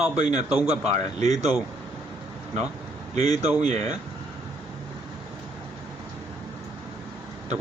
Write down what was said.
နောက်ပိတ်နဲ့3ခွက်ပါတယ်4 3နော်4 3ရယ်။